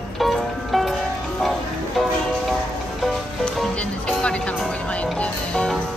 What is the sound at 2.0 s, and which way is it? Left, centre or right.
Music, centre.